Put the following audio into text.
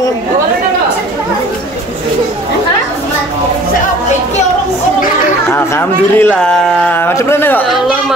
Alhamdulillah. Madep rene kok. Ya Allah.